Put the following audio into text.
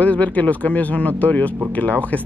Puedes ver que los cambios son notorios porque la hoja